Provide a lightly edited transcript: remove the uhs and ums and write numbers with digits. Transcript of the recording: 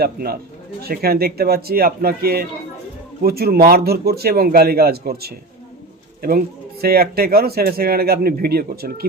আপনার সেখানে দেখতে পাচ্ছি আপনাকে প্রচুর মারধর করছে এবং গালিগালাজ করছে, এবং সেই একটাই কারণ সেখানে আপনি ভিডিও করছেন। কি?